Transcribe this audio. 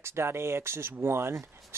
X dot AX is 1.